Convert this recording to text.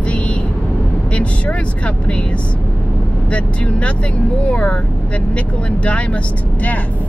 The insurance companies that do nothing more than nickel and dime us to death.